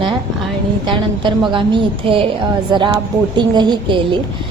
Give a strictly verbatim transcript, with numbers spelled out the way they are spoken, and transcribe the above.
आणि त्यानंतर मग आम्ही इथे अ, जरा बोटिंगही केली.